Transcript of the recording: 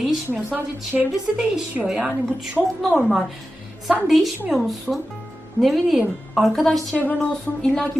Değişmiyor. Sadece çevresi değişiyor. Yani bu çok normal. Sen değişmiyor musun? Ne bileyim, arkadaş çevren olsun, illaki.